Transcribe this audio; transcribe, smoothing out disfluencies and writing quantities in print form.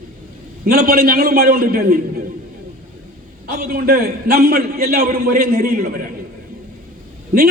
നിങ്ങളെപ്പോലെ ഞങ്ങളും മഴ കൊണ്ടിട്ടാണ്. അപ്പൊ അതുകൊണ്ട് നമ്മൾ എല്ലാവരും ഒരേ നിലയിലുള്ളവരാണ്. നിങ്ങൾ.